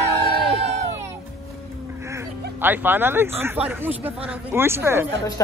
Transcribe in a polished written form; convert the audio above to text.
Ai fan, Alex? Am fan, 11 fan am venit. 11?